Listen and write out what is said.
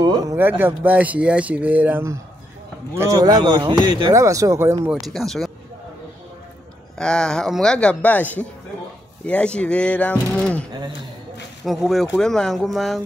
Omugagga Bashi yakibeeramu. Kati olaba sooka okolemu bw'oti kansoke. Omugagga Bashi yakibeeramu. Mukube kube mangu mangu.